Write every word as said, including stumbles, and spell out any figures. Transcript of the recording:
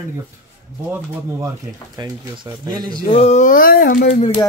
Gift बहुत बहुत मुबारक है। Thank you sir. ये लीजिए। ओए, हमें भी मिल गया।